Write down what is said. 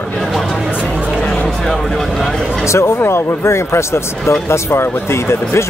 So overall, we're very impressed thus far with the visual.